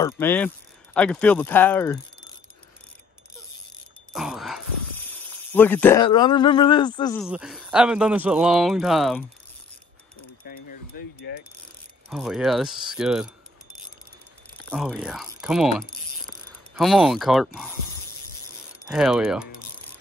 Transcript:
Man. I can feel the power. Oh, look at that. I remember this. I haven't done this in a long time. What we came here to do, Jack. Oh yeah, this is good. Oh yeah, come on. Come on, carp. Hell yeah.